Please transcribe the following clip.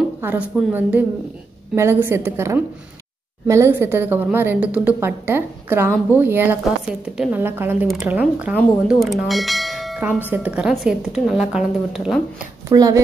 அரை ஸ்பூன் வந்து மிளகு சேர்த்துக்கிறேன். மிளகு சேர்த்ததுக்கப்புறமா 2 துண்டு பட்டை, கிராம்பு, ஏலக்காய் சேர்த்துட்டு நல்லா கலந்து விட்டுறலாம். கிராம்பு வந்து ஒரு 4 கிராம்பு சேர்த்துக்கிறேன். சேர்த்துட்டு நல்லா கலந்து விட்டுறலாம். ஃபுல்லாகவே.